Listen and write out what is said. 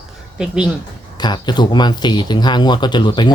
เลขวิ่ง ครับจะถูกประมาณ4 ถึง 5 งวดก็จะหลุดไปงวด